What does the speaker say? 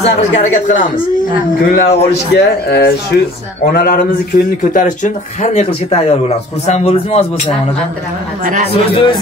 Qilishga harakat qilamiz. Ko'ngillar olishga, shu onalarimizni ko'nglini ko'tarish uchun har ne qilishga tayyor bo'lamiz. Xursand bo'ldingizmi oz bo'lsa ham, onajon? So'zni.